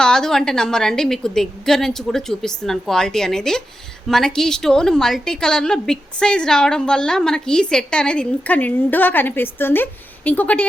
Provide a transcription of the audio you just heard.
కాదు అంటే నమ్మరండి, మీకు దగ్గర నుంచి కూడా చూపిస్తున్నాను క్వాలిటీ అనేది. మనకి స్టోన్ మల్టీ కలర్లో బిగ్ సైజ్ రావడం వల్ల మనకి ఈ సెట్ అనేది ఇంకా నిండుగా కనిపిస్తుంది. ఇంకొకటి.